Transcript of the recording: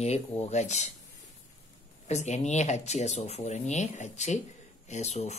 NaOH plus NaHSO4, NaHSO4.